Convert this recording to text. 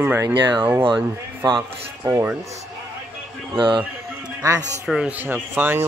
Right now on Fox Sports, the Astros have finally.